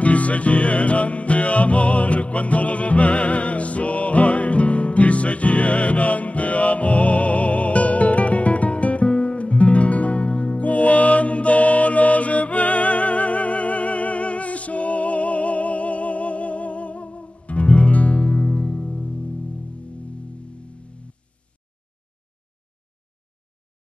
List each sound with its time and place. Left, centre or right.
0.0 s music: left